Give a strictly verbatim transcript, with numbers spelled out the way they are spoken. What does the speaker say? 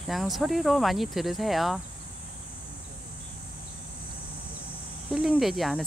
그냥 소리로 많이 들으세요. 힐링되지 않으세요?